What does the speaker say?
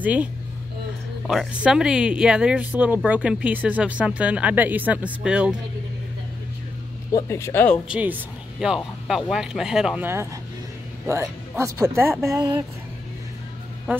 Or somebody, yeah, there's little broken pieces of something. I bet you something spilled. What picture? Oh, geez. Y'all, about whacked my head on that. But let's put that back.